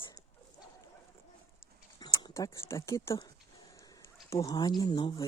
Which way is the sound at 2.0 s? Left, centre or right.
Left.